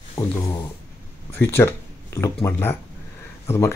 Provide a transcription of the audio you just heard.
ಒಂದು future look ಮಣ್ಣ ಅದು.